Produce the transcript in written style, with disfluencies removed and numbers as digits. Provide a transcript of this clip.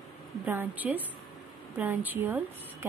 Branches, branchial.